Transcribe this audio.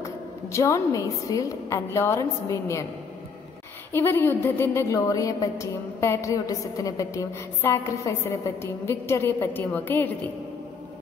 John Masefield and Lawrence Binyon. ഇവർ യുദ്ധത്തിന്റെ ഗ്ലോറിയെ പറ്റിയും പാട്രിയോട്ടിസത്തിനെ പറ്റിയും സാക്രിഫൈസിനെ പറ്റിയും വിക്ടറിയെ പറ്റിയും ഒക്കെ എഴുതി.